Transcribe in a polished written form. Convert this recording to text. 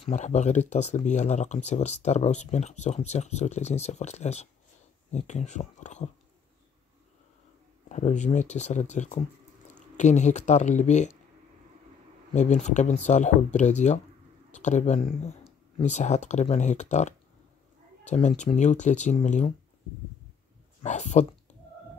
مرحبا، غير يتصل بيا على رقم 06 74 55 35 03. كاين chambre آخر. مرحبا بجميع الاتصالات ديالكم. كاين هكتار للبيع ما بين فقيه بن صالح والبرادية، تقريبا مساحة تقريبا هكتار، ثمن 38 مليون، محفظ.